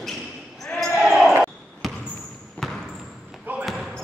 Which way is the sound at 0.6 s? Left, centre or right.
Centre.